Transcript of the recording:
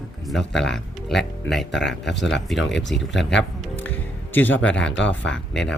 นอกตารางและในตารางครับสำหรับพี่น้อง FC ทุกท่านครับ ชื่นชอบแนวทางก็ฝากแนะนำ